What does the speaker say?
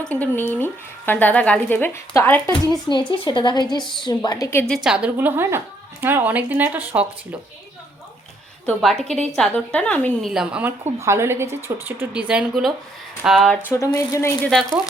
কিন্তু নিইনি, কারণ দাদা গালি দেবে। তো আরেকটা জিনিস নিয়েছি, সেটা দেখাই যে বাটিকের যে চাদরগুলো হয় না, আমার অনেক দিনের একটা শখ ছিল, তো বাটিকের এই চাদরটা না আমি নিলাম, আমার খুব ভালো লেগেছে ছোটো ছোটো ডিজাইনগুলো। আর ছোটো মেয়ের জন্য এই যে দেখো।